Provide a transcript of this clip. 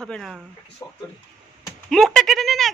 হবে না, মুখটা কেটে নে না।